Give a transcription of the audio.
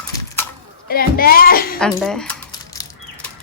രണ്ട്. രണ്ട്.